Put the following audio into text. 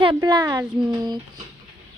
Przeblaźnić.